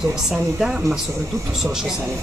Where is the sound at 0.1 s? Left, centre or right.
Centre.